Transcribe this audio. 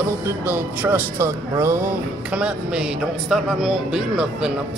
I don't do no trash talk, bro. Come at me. Don't start nothing, won't be nothing. I'm